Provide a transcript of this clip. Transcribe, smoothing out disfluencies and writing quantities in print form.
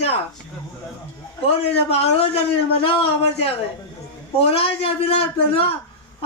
Pore ja baro jari manawa amarjare. Pora ja bila penoa.